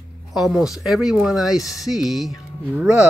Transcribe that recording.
Almost everyone I see